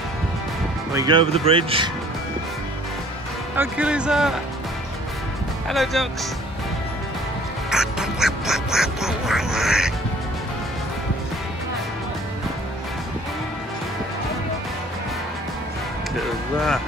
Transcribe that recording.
We go over the bridge. How cool is that? Hello, ducks. Look at that.